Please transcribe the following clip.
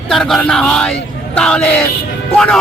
গ্রেপ্তার করা না হয় তাহলে কোনো।